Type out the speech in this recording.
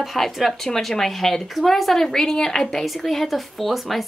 I've hyped it up too much in my head, because when I started reading it, I basically had to force myself